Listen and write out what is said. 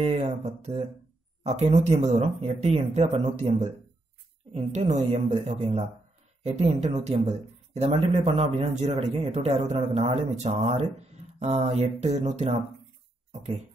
10, okay, 180 வரும். 8 into அப்போ 180 into 80, ஓகேங்களா? 8 இன்ட்டு 180. இதை மல்டிப்ளை பண்ணோம் அப்படின்னா 0 கிடைக்கும். 8 8 64க்கு 4, மிச்சம் 6, 8 140, ஓகே.